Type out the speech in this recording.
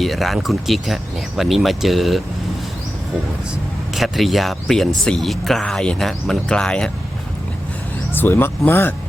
ร้านคุณกิ๊กฮะเนี่ยวันนี้มาเจอ โอ้โห แคทริยาเปลี่ยนสีกลายนะมันกลายฮะ สวยมากๆ